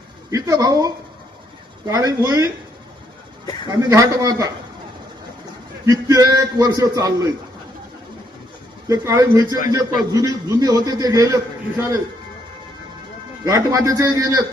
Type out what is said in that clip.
इथं भाऊ काळी भुई आणि घाटमाता कित्येक वर्ष चाललंय. ते काळी भुईचे जे जुने जुने होते ते गेलेत बिचारे, घाटमातेचे गेलेत.